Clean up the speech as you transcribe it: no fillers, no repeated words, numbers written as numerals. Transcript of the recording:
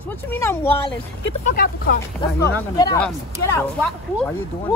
What you mean I'm wildin'? Get the fuck out the car. Let's go. Get out. Get out. Why, who? Why you doing